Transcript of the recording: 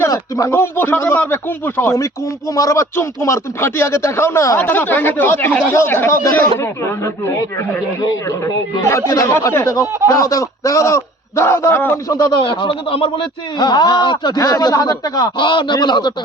আছে। তুমি ভাঙো, তুমি কুম্পু শটে ভাঙো। মারবে, কুম্পু শট। তুমি কুম্পু মারো বা চুম্পু মারো, তুমি ফাটিয়ে আগে দেখাও না। আচ্ছা, ভেঙে দেবো। তুমি দেখাও, দেখাও, দেখাও, ফাটিয়ে দেখাও, ফাটিয়ে দেখাও, দেখাও, দেখাও, দেখাও, দাও, দাঁড়াও, দাঁড়াও, কন্ডিশন দাও, দাও, 100 কিন্তু আমার বলেছি। আচ্ছা ঠিক আছে, 1000 টাকা। হ্যাঁ, না বলে 1000 টাকা।